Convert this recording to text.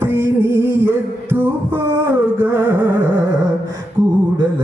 ತಿನಿ ಎದ್ದು ಹೋಗ ಕೂಡಲ.